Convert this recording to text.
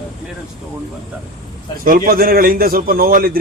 Clearance ತಗೊಂಡು ಬರ್ತಾರೆ. ಸ್ವಲ್ಪ ದಿನಗಳ ಹಿಂದೆ ಸ್ವಲ್ಪ ನೋವಲ್ಲಿದ್ರಿ.